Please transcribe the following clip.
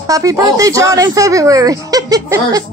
Happy birthday, John, in February. First.